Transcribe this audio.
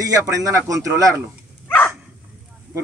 Dije, aprendan a controlarlo.